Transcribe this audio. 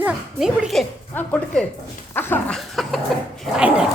നീ പിടിക്കേ, ആ കൊടുക്ക്. അതിന്റെ.